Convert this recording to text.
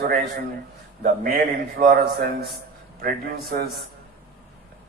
Maturation, the male inflorescence produces.